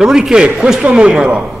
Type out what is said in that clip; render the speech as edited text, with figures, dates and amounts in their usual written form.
Dopodiché questo numero.